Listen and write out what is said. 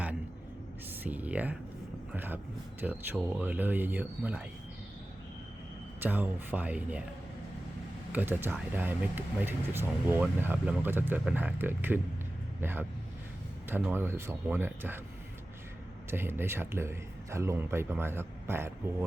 ารเสียนะครับ เจอโชว์ error เยอะๆ เมื่อไหร่ เจ้าไฟเนี่ย ก็จะจ่ายได้ไม่ถึง 12 โวลต์นะครับ แล้วมันก็จะเกิดปัญหาเกิดขึ้นนะครับ ถ้าน้อยกว่า 12 โวลต์เนี่ยจะเห็นได้ชัดเลย ถ้าลงไปประมาณสัก 8 โวลต์